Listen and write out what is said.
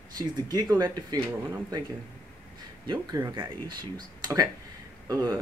She's the giggle at the funeral. And I'm thinking, your girl got issues. Okay.